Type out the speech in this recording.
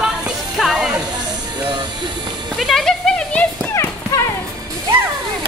Nicht kalt. Ja. Ich bin eine Fee, mir ist niemals kalt. Ja.